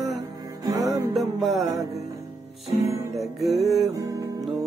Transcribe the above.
Mamdamagan sin dagem.